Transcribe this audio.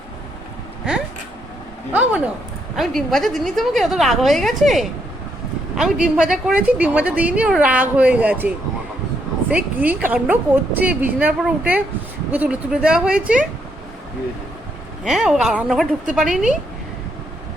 হ্যাঁ, ও মনো, আমি ডিম ভাজা দিইনি তোমাকে, অত রাগ হয়ে গেছে। আমি ডিম ভাজা করেছি, ডিম ভাজা দিইনি, ওর রাগ হয়ে গেছে। সে কি কাণ্ড করছে, বিছানার পর উঠে ওকে তুলে তুলে দেওয়া হয়েছে। হ্যাঁ, ও রান্নাঘর ঢুকতে পারিনি।